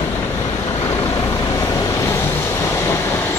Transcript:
(no speech)